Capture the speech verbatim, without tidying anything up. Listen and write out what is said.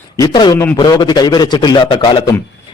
ഇത്രയൊന്നും പുരോഗതി കൈവരിച്ചിട്ടില്ലാത്ത കാലത്തും.